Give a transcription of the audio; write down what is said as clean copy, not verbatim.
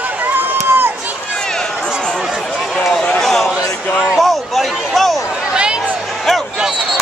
Let it go, let it go. Roll, buddy, roll. There we go.